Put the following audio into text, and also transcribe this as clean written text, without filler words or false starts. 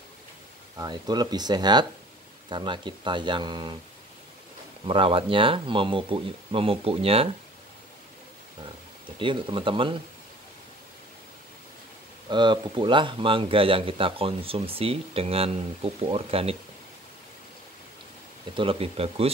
Nah, itu lebih sehat karena kita yang merawatnya, memupuknya. Nah, jadi untuk teman-teman, pupuklah mangga yang kita konsumsi dengan pupuk organik. Itu lebih bagus.